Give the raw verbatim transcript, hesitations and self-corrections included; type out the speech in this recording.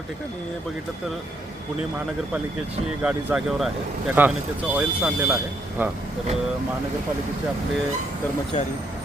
ठिकाणी बघितलं तर पुणे महानगरपालिकेची गाडी जागेवर आहे. त्या ठिकाणी त्याचं ऑइल सांडलेलं आहे. हां. तर महानगरपालिकेचे आपले कर्मचारी.